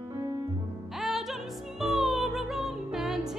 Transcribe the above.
Adam's more romantic.